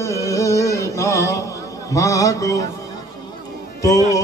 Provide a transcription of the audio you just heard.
না মাগো তো।